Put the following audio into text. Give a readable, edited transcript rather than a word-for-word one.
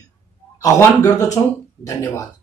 आह्वान गर्दछौँ। धन्यवाद।